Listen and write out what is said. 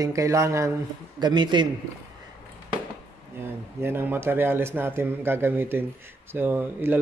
Kailangan gamitin. Yan ang materyales natin gagamitin. So,